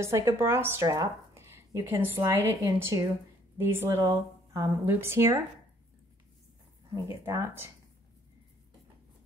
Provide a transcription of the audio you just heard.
Just like a bra strap, you can slide it into these little loops here. Let me get that.